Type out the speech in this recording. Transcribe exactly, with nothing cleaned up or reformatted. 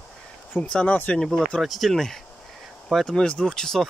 Функционал сегодня был отвратительный, поэтому из двух часов.